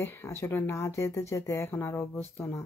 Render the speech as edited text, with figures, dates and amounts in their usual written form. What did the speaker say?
আসলে না যেতে যেতে এখন আর অভ্যস্ত না।